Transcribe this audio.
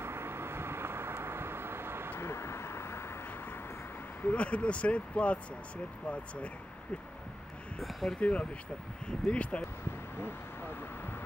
Na sred placa, parkirališta. Ništa.